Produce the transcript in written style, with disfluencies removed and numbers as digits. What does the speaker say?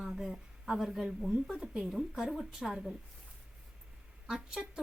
அவர்கள் 9 பேரும் கருவுற்றார்கள். அச்சத்துடன்.